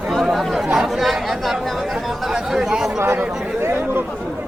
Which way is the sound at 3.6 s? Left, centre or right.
Right.